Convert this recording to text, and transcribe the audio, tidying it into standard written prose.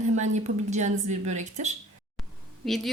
Hemen yapabileceğiniz bir börektir.